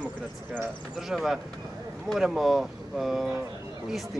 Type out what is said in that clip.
Demokratska država, moramo istim.